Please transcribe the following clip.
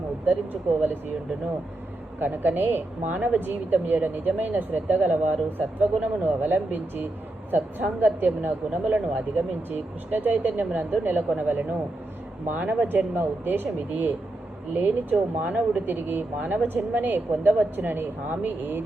ఉద్ధరించుకోవలసియుండును. కనుకనే మానవ జీవితం ఎడ నిజమైన శ్రద్ధ గలవారు సత్వగుణమును అవలంబించి సత్సాంగత్యమున గుణములను అధిగమించి కృష్ణ చైతన్యమునందు నెలకొనవలెను. మానవ జన్మ ఉద్దేశమిదియే. లేనిచో మానవుడు తిరిగి మానవ జన్మనే పొందవచ్చునని హామీ ఏది?